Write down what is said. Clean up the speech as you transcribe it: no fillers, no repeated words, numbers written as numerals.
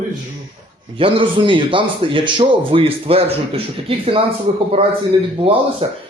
Я не розумію, там, якщо ви стверджуєте, що таких фінансових операцій не відбувалося,